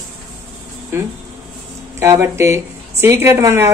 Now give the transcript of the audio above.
కాబట్టి సీక్రెట్ మనం.